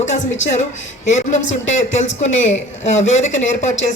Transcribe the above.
అవకాశం ఇచ్చారు. ఏ ప్రాబ్లమ్స్ ఉంటే తెలుసుకునే వేదికను ఏర్పాటు చేశారు.